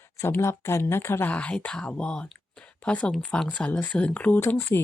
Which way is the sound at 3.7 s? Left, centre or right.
Left.